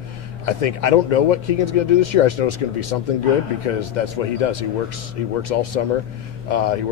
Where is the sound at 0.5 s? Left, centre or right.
Left.